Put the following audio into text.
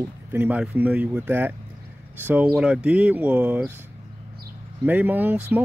If anybody familiar with that. So what I did was made my own smoke.